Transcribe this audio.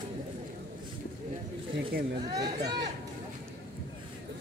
ठीक है, मैं।